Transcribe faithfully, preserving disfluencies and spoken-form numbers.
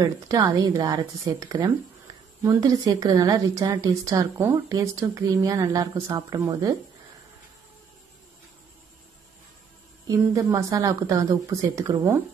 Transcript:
எடுத்துட்டு அதையும் இதில் அரைச்சி சேர்த்துக்கிறேன். முந்திரி சேர்க்கறதுனால ரிச்சான டேஸ்ட்டாக இருக்கும். டேஸ்ட்டும் க்ரீமியாக நல்லாயிருக்கும் சாப்பிடும் போது. இந்த மசாலாவுக்கு தகுந்த உப்பு சேர்த்துக்கிடுவோம்.